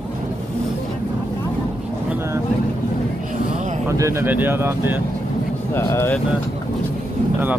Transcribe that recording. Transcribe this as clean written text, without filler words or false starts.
Men I'm doing a video down there. Det er en eller.